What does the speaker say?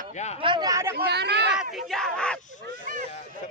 Karena ada konspirasi jahat.